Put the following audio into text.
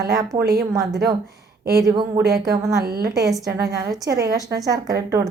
ആ പുളിയും മധുരവും എരിവും കൂടിയൊക്കെ ആകുമ്പോൾ നല്ല ടേസ്റ്റ് ഉണ്ടാവും. ഞാനൊരു ചെറിയ കഷ്ണം ശർക്കര ഇട്ട്.